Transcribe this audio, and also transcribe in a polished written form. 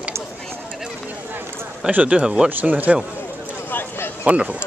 Actually, I do have a watch in the hotel. Wonderful.